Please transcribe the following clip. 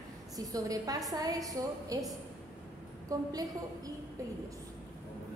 Si sobrepasa eso, es complejo y peligroso.